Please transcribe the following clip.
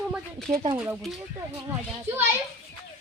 ખેતરમાં જવું પડશે. શું આવ્યું?